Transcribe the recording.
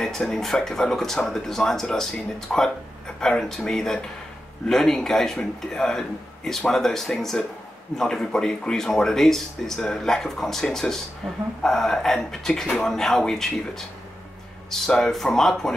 And in fact, if I look at some of the designs that I've seen, it's quite apparent to me that learning engagement is one of those things that not everybody agrees on what it is. There's a lack of consensus, and particularly on how we achieve it. So from my point